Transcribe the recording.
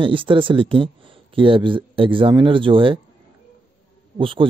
इस तरह से लिखें कि एग्जामिनर जो है उसको।